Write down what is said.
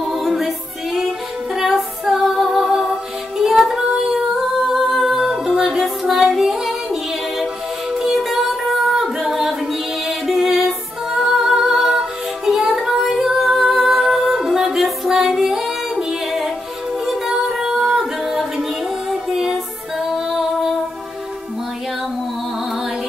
Юности краса, я твое благословение и дорога в небеса. Я твое благословение и дорога в небеса. Моя маленькая.